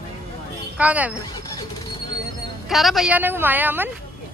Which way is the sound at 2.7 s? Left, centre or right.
Centre.